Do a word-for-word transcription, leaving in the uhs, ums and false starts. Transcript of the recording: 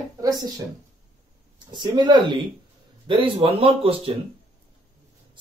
Recession. Similarly, there is one more question.